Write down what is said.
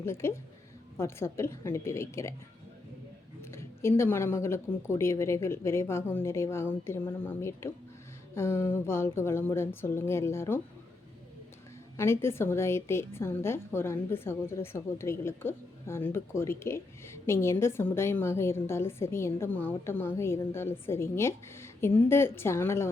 உங்களுக்கு வாட்ஸ்அப்பில் அனுப்பி வைக்கிறேன். இந்த மணமகளுக்கும் கூடிய விரைவில் விரைவாகவும் நிறைவாகவும் திருமணம் அமையட்டும். வாழ்க வளமுடன் சொல்லுங்கள் எல்லாரும். அனைத்து சமுதாயத்தை சார்ந்த ஒரு அன்பு சகோதர சகோதரிகளுக்கு அன்பு கோரிக்கை. நீங்கள் எந்த சமுதாயமாக இருந்தாலும் சரி, எந்த மாவட்டமாக இருந்தாலும் சரிங்க, இந்த சேனலை.